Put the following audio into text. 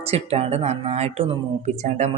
ചിട്ടാണ്ട് നന്നായിട്ടൊന്ന് മൂപ്പിച്ചാണ്ട് നമ്മൾ.